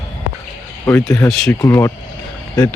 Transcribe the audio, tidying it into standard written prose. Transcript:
ঐতিহাসিক মঠ। এটা।